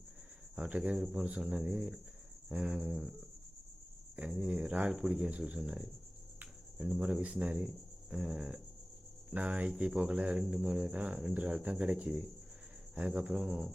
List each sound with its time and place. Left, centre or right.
0.5 s speech: right
2.5 s speech: right
2.9 s speech: centre
4.4 s speech: centre
6.4 s cricket: right
7.0 s speech: right
7.6 s speech: centre
9.3 s speech: right
10.4 s speech: centre
10.9 s speech: right
11.9 s speech: centre